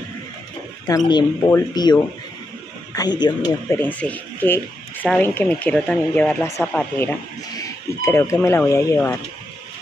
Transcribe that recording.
También volvió. Ay, Dios mío, espérense, que saben que me quiero también llevar la zapatera y creo que me la voy a llevar.